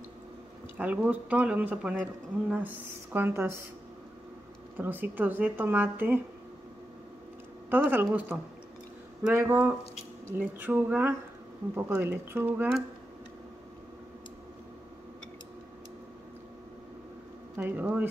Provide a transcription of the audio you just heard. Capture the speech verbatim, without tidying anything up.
Al gusto le vamos a poner unas cuantas trocitos de tomate. Todo es al gusto. Luego lechuga, un poco de lechuga. Ay, oh,